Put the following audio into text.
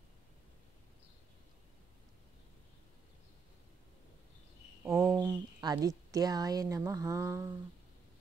ઓમ આદિત્યાય નમઃ.